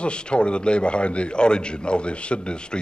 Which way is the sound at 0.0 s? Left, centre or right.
Left.